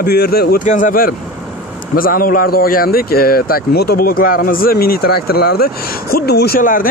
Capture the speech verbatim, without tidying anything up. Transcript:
Bu yerda o'tgan safar biz anovlarni olgandik, e, tak motobloklarimizni, mini traktorlarni, xuddi o'shalarni.